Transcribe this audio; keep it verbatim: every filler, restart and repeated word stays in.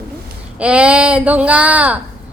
ఏ దొంగ.